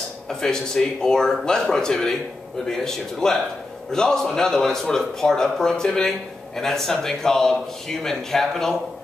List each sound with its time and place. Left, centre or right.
0.3 s speech: centre